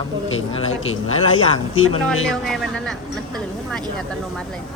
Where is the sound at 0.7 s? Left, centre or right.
Left.